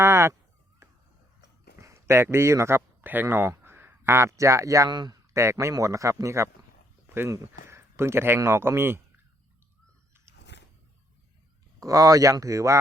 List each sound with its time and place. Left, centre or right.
0.0 s a sound: right
1.8 s a man's voice: right
4.9 s speech: right
5.3 s speech: right
7.1 s speech: right
11.8 s speech: right